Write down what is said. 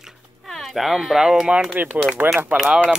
Tan bravo, Manri, pues buenas palabras.